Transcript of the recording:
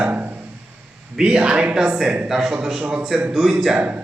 B আরেকটা set, তার সদস্য হচ্ছে 2 4।